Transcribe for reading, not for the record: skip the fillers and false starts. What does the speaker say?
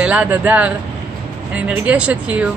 אלעד הדר. אני נרגשת כי.